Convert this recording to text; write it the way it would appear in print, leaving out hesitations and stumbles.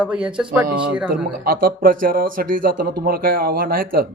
याच्याच पाठीशी राहणार तर मग आहे. आता प्रचारासाठी जाताना तुम्हाला काय आव्हान आहेत का?